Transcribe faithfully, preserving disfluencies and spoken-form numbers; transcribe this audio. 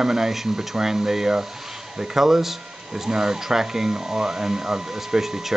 Discrimination between the, uh, the colors. There's no tracking, or, and I've especially chosen.